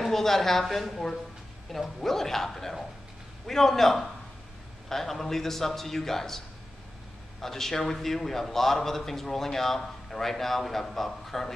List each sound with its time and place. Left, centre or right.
0.0 s a man's voice: centre
7.4 s a man's voice: centre